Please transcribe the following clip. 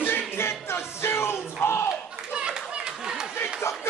She kicked the shoes off. She took